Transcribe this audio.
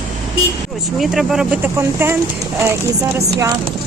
Коротше, мені треба робити контент, і зараз я.